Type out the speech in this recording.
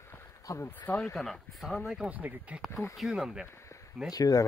多分伝わるかな、伝わらないかもしれないけど、結構急なんだよ。ね。急だね。